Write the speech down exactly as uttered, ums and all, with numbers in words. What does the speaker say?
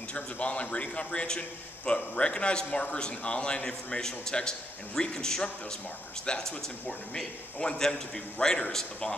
In terms of online reading comprehension, but recognize markers in online informational text and reconstruct those markers. That's what's important to me. I want them to be writers of online.